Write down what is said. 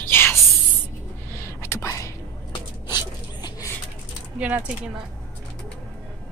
Yes! I could buy. You're not taking that.